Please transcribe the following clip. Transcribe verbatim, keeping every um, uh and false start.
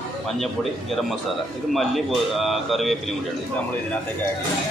മഞ്ഞൾപ്പൊടി, ഗരം മസാല, ഇത് മല്ലി, കറിവേപ്പിലയും കൂടിയാണ്. ഇത് നമ്മൾ ഇതിനകത്തേക്ക് ആഡ് ചെയ്യണം.